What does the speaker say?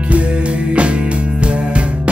Gave that.